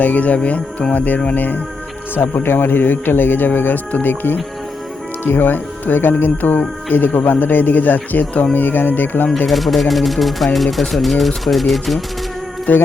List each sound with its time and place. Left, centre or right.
0.0 s speech: left
2.1 s speech: left
6.3 s speech: left
9.5 s speech: centre
12.7 s speech: left